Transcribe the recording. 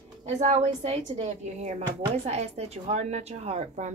As I always say today, if you're hearing my voice, I ask that you harden not your heart, for I'm